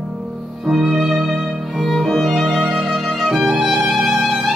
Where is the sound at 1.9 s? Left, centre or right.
Centre.